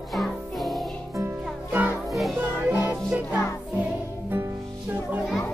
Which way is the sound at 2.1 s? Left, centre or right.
Centre.